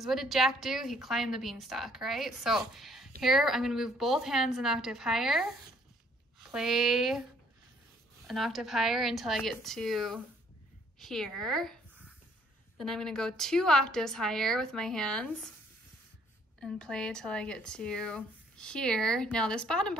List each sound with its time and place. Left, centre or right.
0.0 s speech: centre
8.3 s speech: centre
12.7 s speech: centre
16.5 s speech: centre